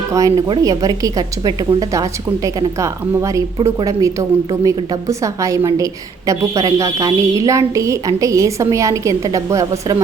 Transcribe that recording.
Coin కూడా ఎవరికీ ఖర్చు పెట్టకుండా దాచుకుంటే కనుక అమ్మవారు ఎప్పుడు కూడా మీతో ఉంటూ మీకు డబ్బు సహాయం అండి. డబ్బు పరంగా కానీ ఇలాంటి అంటే ఏ సమయానికి ఎంత డబ్బు అవసరం.